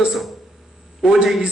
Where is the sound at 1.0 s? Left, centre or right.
Centre.